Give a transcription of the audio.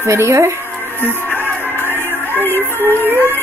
Video.